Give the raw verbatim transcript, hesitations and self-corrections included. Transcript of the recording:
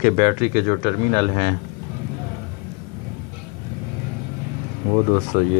के बैटरी के जो टर्मिनल हैं वो दोस्तों ये।